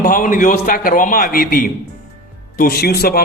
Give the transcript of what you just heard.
ભાવની વ્યવસ્થા કરવામાં આવી હતી. તો શિવસભા.